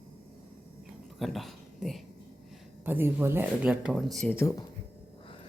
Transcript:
കണ്ടോ, ദേ പതിവ് പോലെ റെഗുലേറ്റർ ഓൺ ചെയ്തു.